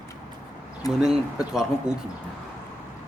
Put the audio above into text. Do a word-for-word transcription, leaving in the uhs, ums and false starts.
มื้อหนึงไปถอดของกูถิ่ม